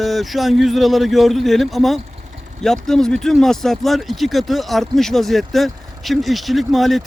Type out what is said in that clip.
Şu an 100 liraları gördü diyelim ama yaptığımız bütün masraflar iki katı artmış vaziyette. Şimdi işçilik maliyeti